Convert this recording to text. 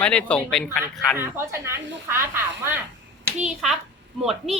ไม่ได้ส่งเป็นคันๆ เพราะฉะนั้นลูกค้าถามว่าพี่ครับ หมดนี่